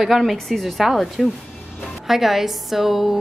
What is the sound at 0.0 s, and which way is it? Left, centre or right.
A woman's voice, centre.